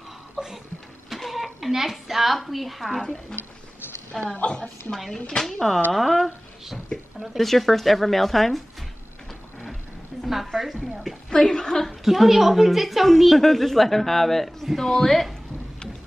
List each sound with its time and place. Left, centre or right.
0.4 s a sound: centre
1.1 s a woman's voice: centre
4.1 s a woman's voice: centre
5.4 s a woman's voice: centre
10.2 s a woman's voice: centre
11.2 s a woman's voice: centre
12.0 s a woman's voice: centre